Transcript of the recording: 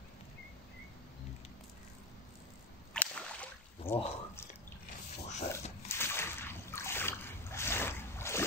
Och, poszedł.